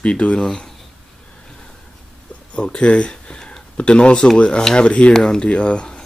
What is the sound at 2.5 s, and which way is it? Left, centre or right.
Speech, left.